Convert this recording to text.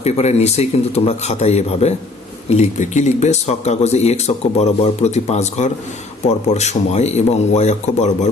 পেপারের নিচেই কিন্তু তোমরা খাতায় এভাবে লিখবে। কি লিখবে? ছক কাগজে এক্স অক্ষ বরাবর প্রতি 5 ঘর পরপর সময় এবং ওয়াই অক্ষ বরাবর।